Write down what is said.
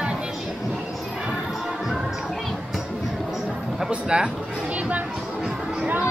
Tapos na? Di ba?